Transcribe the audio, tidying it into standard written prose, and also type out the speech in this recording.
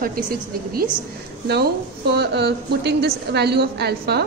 36 degrees. Now for putting this value of alpha.